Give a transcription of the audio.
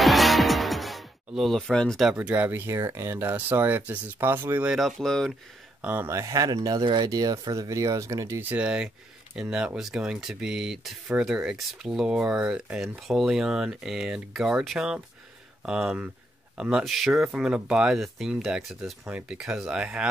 Alola friends, Dapper Drabby here, and sorry if this is possibly late upload. I had another idea for the video I was going to do today, and that was going to be to further explore Empoleon and Garchomp. I'm not sure if I'm going to buy the theme decks at this point because I